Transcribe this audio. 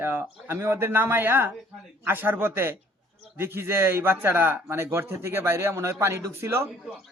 আমি ওদের নামাইয়া আসার পথে দেখি যে এই বাচ্চাটা মানে গর্তের থেকে বাইরে মনে হয় পানি ঢুকছিল।